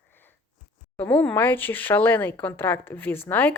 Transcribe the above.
Тому, маючи шалений контракт with Nike,